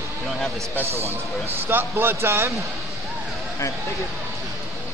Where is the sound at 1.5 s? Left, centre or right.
Right.